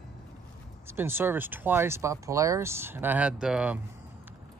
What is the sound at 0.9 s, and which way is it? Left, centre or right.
Speech, centre.